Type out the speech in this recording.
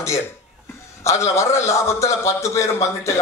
பாண்டியன். அதுல வர்ற லாபத்துல 10 பேரும் பங்கிட்டு.